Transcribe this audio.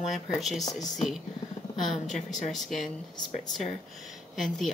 Want to purchase is the Jeffree Star Skin Spritzer and the